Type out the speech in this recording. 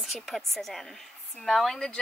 She puts it in. Smelling the